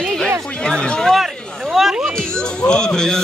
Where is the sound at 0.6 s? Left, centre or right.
Centre.